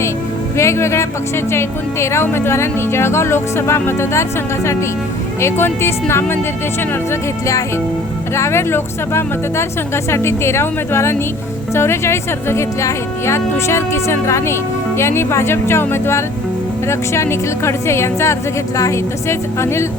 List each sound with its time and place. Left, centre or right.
0.5 s a woman's voice: left
7.1 s a woman's voice: left